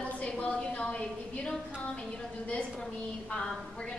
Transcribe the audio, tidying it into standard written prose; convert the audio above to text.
Will say, well, if you don't come and you don't do this for me, we're going